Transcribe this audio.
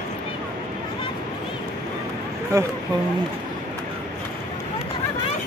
ओहो।